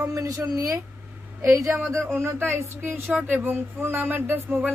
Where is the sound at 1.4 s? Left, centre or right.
Right.